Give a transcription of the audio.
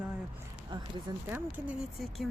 Знаю. А хризантемки, дивіться, які.